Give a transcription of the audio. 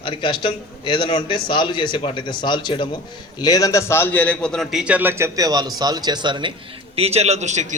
అది కష్టం ఏదైనా ఉంటే సాల్వ్ చేసే పాట అయితే సాల్వ్ చేయడము, లేదంటే సాల్వ్ చేయలేకపోతున్నాం టీచర్లకు చెప్తే వాళ్ళు సాల్వ్ చేస్తారని టీచర్ల దృష్టికి.